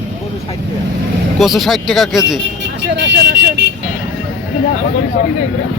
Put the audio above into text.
কচু 60 টাকা কেজি। আসেন আসেন আসেন।